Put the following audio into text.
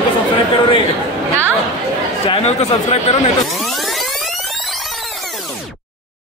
Subscribe करो रे। हाँ? चैनल को सब्सक्राइब करो, नहीं तो।